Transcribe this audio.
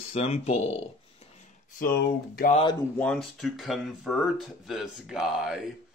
Simple. So God wants to convert this guy.